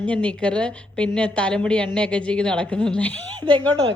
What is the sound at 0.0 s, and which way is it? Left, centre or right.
A woman's voice, centre.